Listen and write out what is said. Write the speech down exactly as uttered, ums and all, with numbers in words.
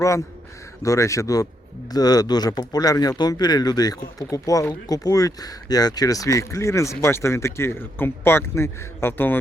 До речі, до- д- дуже популярні автомобілі, люди їх купу- купують. Я через свій кліренс, бачите, він такий компактний автомобіль.